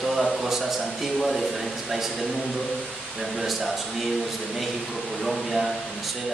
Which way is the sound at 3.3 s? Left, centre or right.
Centre.